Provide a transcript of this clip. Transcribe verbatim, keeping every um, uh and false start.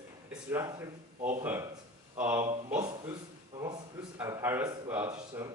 It's relatively open. Uh, most schools, most schools and parents will teach them.